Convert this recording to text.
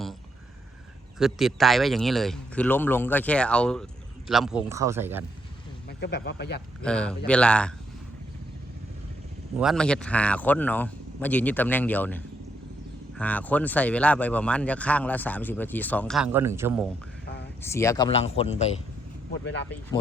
คือติดตายไว้อย่างนี้เลย คือล้มลงก็แค่เอาลำโพงเข้าใส่กัน มันก็แบบว่าประหยัด เออ เวลาวันมาเฮ็ดหาคนเนาะมายืนอยู่ตำแหน่งเดียวเนี่ยหาคนใส่เวลาไปประมาณจะข้างละ30นาทีสองข้างก็1 ชั่วโมง เสียกำลังคนไป หมดเวลาไปอีก